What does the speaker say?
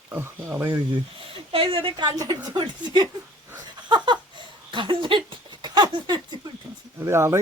അടങ്ങിയിരിക്കും. കണ്ണടിച്ച് പൊട്ടിച്ച്, കണ്ണടിച്ച് പൊട്ടിച്ച്. അടങ്ങി.